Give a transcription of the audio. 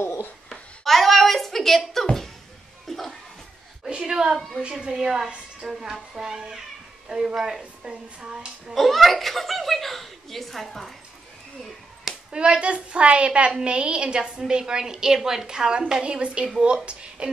Why do I always forget the... We should video us doing our play that we wrote at Spoons High. Oh my god! Yes, high five. We wrote this play about me and Justin Bieber and Edward Cullen, but he was Edward, and